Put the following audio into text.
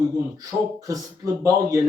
Uygun çok kısıtlı bal gelen.